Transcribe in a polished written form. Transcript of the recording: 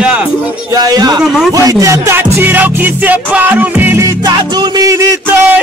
Yeah. 80 tira o que separa o militar do militante.